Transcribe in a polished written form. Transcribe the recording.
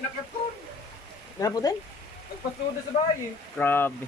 Inakyat ko. Meron po din? Nagpasuda sa bahay eh. Grabe.